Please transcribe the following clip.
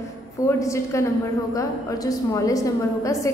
4 digit का number होगा और जो स्मॉलेस्ट नंबर होगा 6।